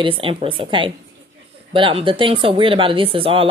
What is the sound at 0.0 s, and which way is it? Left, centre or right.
Speech, right.